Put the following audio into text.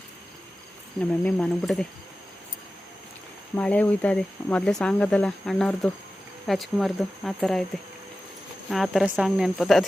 ನಮ್ಮ ಎಮ್ಮೆ ಮನಗ್ಬಿಟ್ಟದೆ. ಮಳೆ ಹುಯ್ತದೆ. ಮೊದಲೇ ಸಾಂಗ್ ಅದಲ್ಲ ಅಣ್ಣವ್ರದ್ದು, ರಾಜ್ಕುಮಾರ್ದು, ಆ ಥರ ಐತೆ. ಆ ಥರ ಸಾಂಗ್ ನೆನ್ಪತ್ತದೆ.